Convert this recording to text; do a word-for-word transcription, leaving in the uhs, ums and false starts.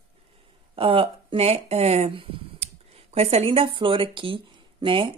Uh, né, é, com essa linda flor aqui, né?